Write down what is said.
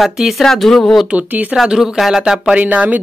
तीसरा ध्रुव हो तो तीसरा ध्रुव कहलाता है परिणामी।